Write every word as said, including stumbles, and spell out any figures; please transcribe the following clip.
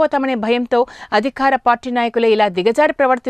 పోతామనే భయంతో అధికార పార్టీ నాయకులే ఇలా దిగజారి ప్రవర్తిస్తున్నారు.